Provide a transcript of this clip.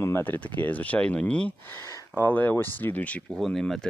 Метрі таке, звичайно, ні. Але ось слідуючий погонний метр.